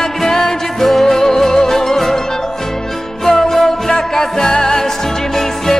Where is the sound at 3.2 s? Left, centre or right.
Centre.